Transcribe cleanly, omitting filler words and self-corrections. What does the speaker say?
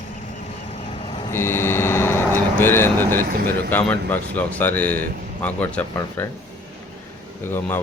దీని పేరు ఏందో తెలిస్తే మీరు కామెంట్ బాక్స్లో ఒకసారి మాకు కూడా చెప్పండి ఫ్రెండ్. ఇగో మా.